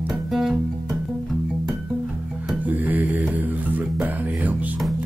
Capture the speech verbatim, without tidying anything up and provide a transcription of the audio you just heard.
Everybody helps.